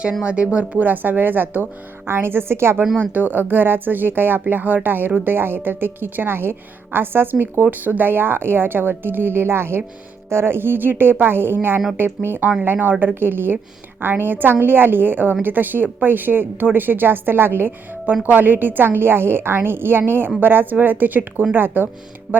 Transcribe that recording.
किचनमध्ये भरपूर असा वेळ जातो आणि जसं की आपण म्हणतो, घराचं जे काही आपल्या हर्ट आहे, हृदय आहे, तर ते किचन आहे. असाच मी कोटसुद्धा याच्यावरती लिहिलेला आहे. तर ही जी टेप आहे, ही नॅनो टेप मी ऑनलाईन ऑर्डर केली आहे आणि चांगली आली आहे. म्हणजे तशी पैसे थोडेसे जास्त लागले, पण क्वालिटी चांगली आहे आणि याने बराच वेळ ते चिटकून राहतं.